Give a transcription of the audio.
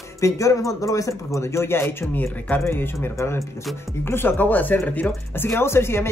Bien, yo ahora mismo no lo voy a hacer porque bueno, yo ya he hecho mi recarga, en la aplicación. Incluso acabo de hacer el retiro, así que vamos a ver si ya me